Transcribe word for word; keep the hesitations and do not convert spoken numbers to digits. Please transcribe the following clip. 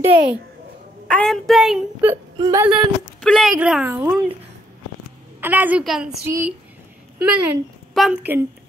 Today I am playing Melon Playground, and as you can see, melon, pumpkin,